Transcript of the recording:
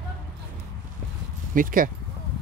Mit kell?